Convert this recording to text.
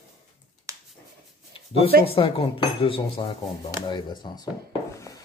250 plus 250, bah on arrive à 500.